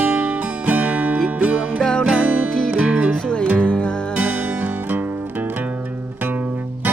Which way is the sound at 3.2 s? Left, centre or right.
Centre.